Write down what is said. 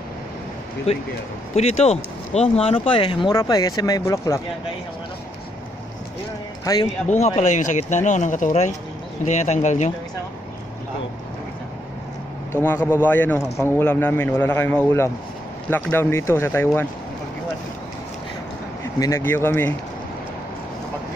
Pwede to. Oh, maano pa eh. Mura pa eh kasi may bulaklak. Ay, yung bunga pala yung sa gitna no, ng katuray. Hindi natanggal nyo. Ito mga kababayan, oh, ang pangulam namin. Wala na kami maulam. Lockdown dito sa Taiwan. Minagyo kami.